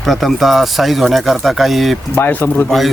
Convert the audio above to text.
प्रथमतः साईज होण्याकरता काही बायोसमृद्धी.